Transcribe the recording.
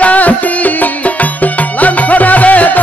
আছি লাঞ্ছনা।